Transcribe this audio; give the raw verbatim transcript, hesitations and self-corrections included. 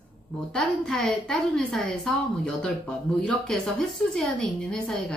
뭐 다른 타, 다른 회사에서 뭐 여덟 번, 뭐 이렇게 해서 횟수 제한에 있는 회사에.